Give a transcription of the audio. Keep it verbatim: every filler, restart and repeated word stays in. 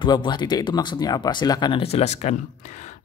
Dua buah titik itu maksudnya apa? Silahkan Anda jelaskan.